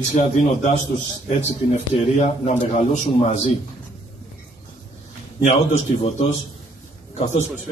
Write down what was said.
Δίνοντάς τους έτσι την ευκαιρία να μεγαλώσουν μαζί. Μια όντως κιβωτός, καθώς προσφέρει.